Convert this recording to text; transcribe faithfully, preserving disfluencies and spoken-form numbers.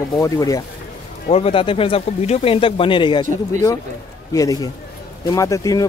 बहुत ही बढ़िया। और बताते हैं फ्रेंड्स आपको, वीडियो पे एंड तक बने रहेगा, क्योंकि वीडियो ये देखिए ये मात्र तीन।